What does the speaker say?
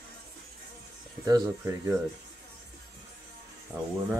It does look pretty good. I will not.